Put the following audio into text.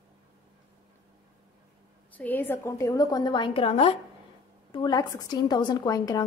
So ace account எவ்வளோக்கு வந்து வாங்கிக்கிறாங்க? 2,16,000க்கு வாங்கிக்கிறாங்க.